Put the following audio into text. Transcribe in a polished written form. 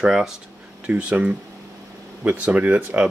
Contrast to with somebody that's